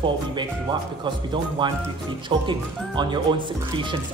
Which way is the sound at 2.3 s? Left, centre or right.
Centre.